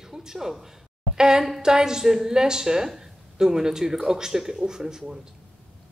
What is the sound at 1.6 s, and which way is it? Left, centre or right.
A woman's voice, centre.